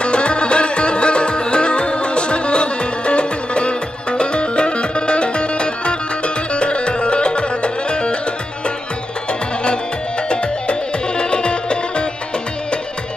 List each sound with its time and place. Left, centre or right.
0.0 s music: left
10.3 s music: left